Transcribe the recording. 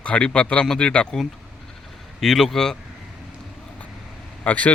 खाडीपात्रामध्ये टाकून ही लोक अक्षर.